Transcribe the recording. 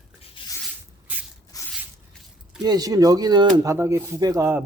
예, 지금 여기는 바닥에 구배가